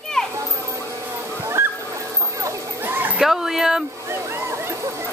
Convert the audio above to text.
Go, Liam.